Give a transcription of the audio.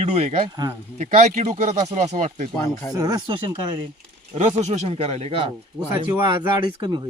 किडू आहे काय? ते काय किडू करत असेल असं वाटतंय तुम्हाला? रस शोषण करायला. रस शोषण करायला का? ऊसाची जाडीच कमी होईल.